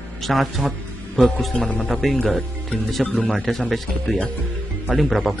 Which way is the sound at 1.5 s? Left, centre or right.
Left.